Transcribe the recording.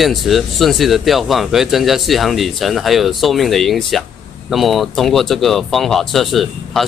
电池顺序的调换会增加续航里程还有寿命的影响。那么通过这个方法测试，它。